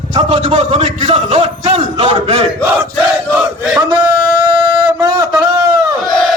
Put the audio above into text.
ছাত্র যুব শ্রমিক কৃষক লড়ছে, লড়বে। বন্দে মাতরম।